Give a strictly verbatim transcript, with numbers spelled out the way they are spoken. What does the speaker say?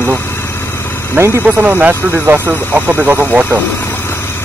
Ninety percent of natural disasters occur because of water.